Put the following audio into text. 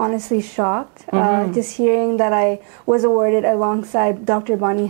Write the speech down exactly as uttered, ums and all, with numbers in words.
Honestly shocked, uh, just hearing that I was awarded alongside Doctor Bonnie.